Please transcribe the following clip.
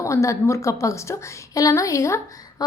ಒಂದು 13 ಕಪ್ ಆಗೋಷ್ಟು ಎಲ್ಲನೂ ಈಗ.